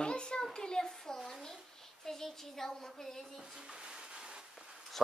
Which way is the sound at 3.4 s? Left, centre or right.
Right.